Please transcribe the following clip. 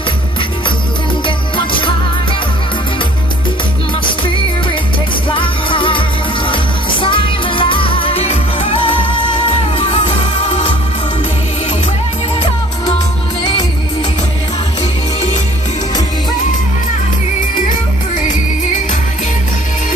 Couldn't get much higher. My spirit takes flight. 'Cause I am alive. When you call on me, when I hear you breathe.